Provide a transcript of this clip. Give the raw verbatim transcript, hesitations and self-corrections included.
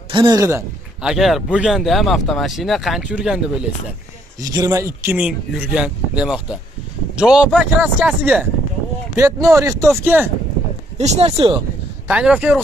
Tinig'idan. Agar bo'lganda ham avtomashina qancha yurgan deb o'ylaysizlar? Yigirma ikki ming yurgan demoqda. Javob kraskasiga. Пятно, рихтовка hech narsa yo'q. Tonirovka.